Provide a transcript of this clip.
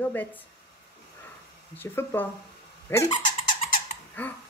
Go, Bets. It's your football. Ready?